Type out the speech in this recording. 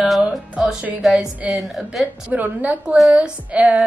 I'll show you guys in a bit. Little necklace and